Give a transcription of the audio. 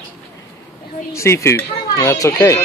Seafood. That's okay.